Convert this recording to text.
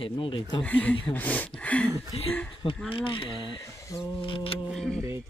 Thì nó gì thôi.